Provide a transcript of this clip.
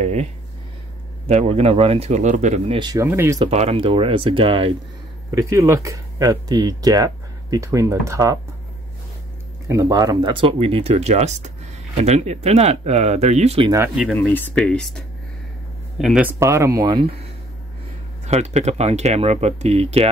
That we're gonna run into a little bit of an issue. I'm gonna use the bottom door as a guide, but if you look at the gap between the top and the bottom, that's what we need to adjust. And they're usually not evenly spaced. And this bottom one, it's hard to pick up on camera, but the gap